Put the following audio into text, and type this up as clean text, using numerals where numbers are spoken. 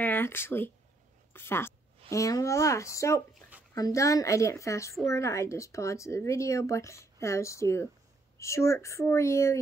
Actually fast. And voila. So I'm done. I didn't fast forward. I just paused the video, but that was too short for you.